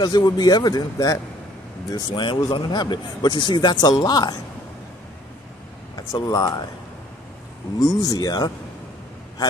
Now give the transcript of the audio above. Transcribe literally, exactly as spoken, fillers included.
It would be evident that this land was uninhabited. But you see, that's a lie. That's a lie. Luzia had